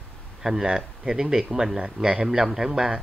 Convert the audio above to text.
Thành là theo tiếng Việt của mình là ngày 25 tháng 3.